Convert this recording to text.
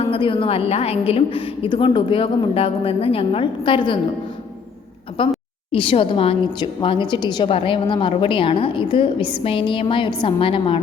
സംഗതിയൊന്നുമല്ല, എങ്കിലും ഇതുകൊണ്ട് ഉപയോഗമുണ്ടാകുമെന്ന് ഞങ്ങൾ കരുതുന്നു. അപ്പം ഈശോ അത് വാങ്ങിച്ചു. വാങ്ങിച്ചിട്ട് ഈശോ പറയുന്ന മറുപടിയാണ്, ഇത് വിസ്മയനീയമായ ഒരു സമ്മാനമാണ്.